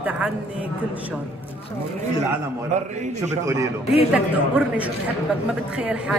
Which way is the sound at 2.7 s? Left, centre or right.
Right.